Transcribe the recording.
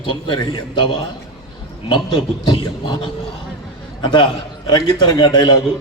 ತೊಂದರೆ ಎಂದವ ಮಂದ ಬುದ್ಧಿಯ ಮಾನವ ಅಂತ ರಂಗಿತರಂಗ ಡೈಲಾಗು.